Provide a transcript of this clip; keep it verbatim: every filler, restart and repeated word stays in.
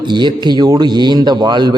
இயற்கையோடு இயைந்த வாழ்வை.